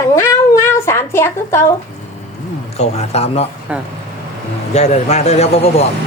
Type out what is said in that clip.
เงาเงาสามเที่ยคือเก่า 953เนาะ ค่ะ ยายได้มาได้แล้วบ่บอก